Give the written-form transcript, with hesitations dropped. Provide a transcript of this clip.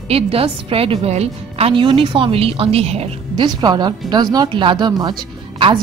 It does spread well and uniformly on the hair. This product does not lather much as